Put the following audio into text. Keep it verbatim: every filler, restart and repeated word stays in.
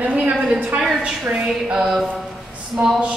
Then we have an entire tray of small.